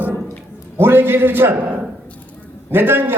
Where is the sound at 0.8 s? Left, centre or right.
Right.